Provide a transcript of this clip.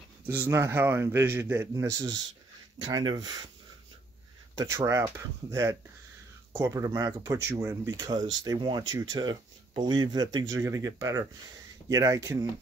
This is not how I envisioned it, and this is kind of the trap that corporate America puts you in, because they want you to believe that things are going to get better. Yet I can